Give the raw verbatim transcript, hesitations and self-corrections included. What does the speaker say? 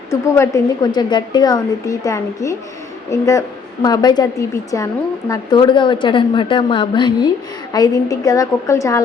తుప్పు పట్టింది, కొంచెం గట్టిగా ఉంది తీయటానికి. ఇంకా మా అబ్బాయి చేత తీపిచ్చాను, నాకు తోడుగా వచ్చాడనమాట మా అబ్బాయి. ఐదింటికి కదా, కుక్కలు చాలా.